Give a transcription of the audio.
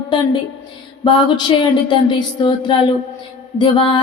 ముట్టండి, బాగు చేయండి తండ్రి. స్తోత్రాలు దేవా.